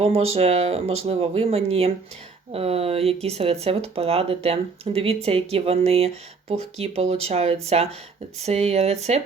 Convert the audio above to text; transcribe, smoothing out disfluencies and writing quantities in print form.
Може, можливо, ви мені якийсь рецепт порадите. Дивіться, які вони пухкі получаються. Цей рецепт.